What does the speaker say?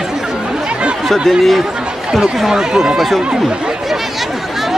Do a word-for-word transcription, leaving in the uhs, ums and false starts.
Sao dia ny mpitondra kosa manao provocation ny tim?